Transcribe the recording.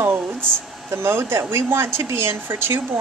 Modes, the mode that we want to be in for